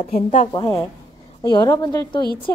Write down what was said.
된다고 해. 여러분들도 이 책.